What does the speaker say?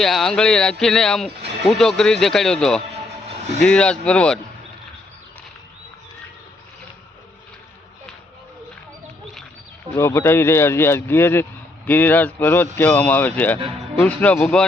આંગળી રાખીને આમ ઊંચો કરી દેખાડ્યો હતો ગિરિરાજ પર્વત. જો બતાવી રહ્યા છે, આ ગિરિરાજ પર્વત કહેવામાં આવે છે. કૃષ્ણ ભગવાન.